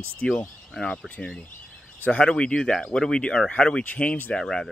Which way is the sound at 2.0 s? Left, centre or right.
Left.